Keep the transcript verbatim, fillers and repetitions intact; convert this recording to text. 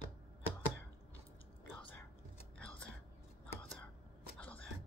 Hello there. Hello there. Hello there. Hello there. Hello there.